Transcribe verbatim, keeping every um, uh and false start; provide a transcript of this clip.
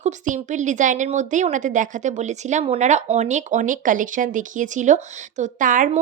খুব সিম্পল ডিজাইনের মধ্যেই ওনাদের দেখাতে বলেছিলাম। ওনারা অনেক অনেক কালেকশান দেখিয়েছিল। তো তার।